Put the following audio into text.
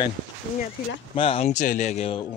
Ngiyaphila. Ma angitshele ke.